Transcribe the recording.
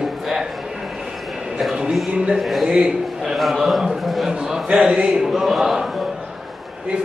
تكتبين ده إيه؟ فعل إيه؟ إيه؟